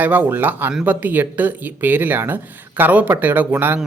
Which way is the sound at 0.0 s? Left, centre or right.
Right.